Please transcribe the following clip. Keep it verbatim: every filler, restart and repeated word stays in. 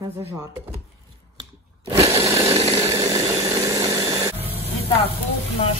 На зажарку. Итак, лук наш.